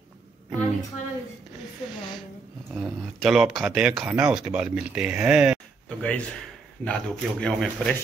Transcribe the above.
खाना इससे बनाया मैंने। चलो अब खाते हैं खाना, उसके बाद मिलते हैं। तो गाइज नहा धो के हो गया हूँ मैं फ्रेश।